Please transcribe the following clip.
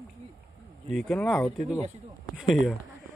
Ikan laut itu, Bang. Iya.